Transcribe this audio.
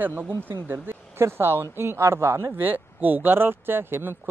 Gum siňdirdi. Kir sabyn iň arzany we gowy garaltýar hemem.